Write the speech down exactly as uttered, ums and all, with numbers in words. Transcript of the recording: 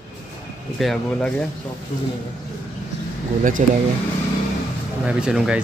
गया गोला गया, सॉफ्ट भी नहीं है, गोला चला गया। मैं भी चलूँगा।